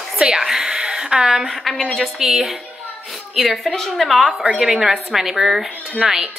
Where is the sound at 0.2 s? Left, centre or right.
Centre.